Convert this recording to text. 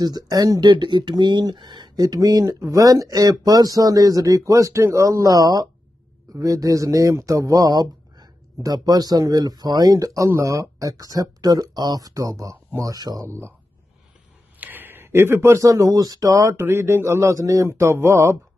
Is ended. It mean when a person is requesting Allah with his name Tawwab, the person will find Allah acceptor of Tawbah. MashaAllah. If a person who start reading Allah's name Tawwab,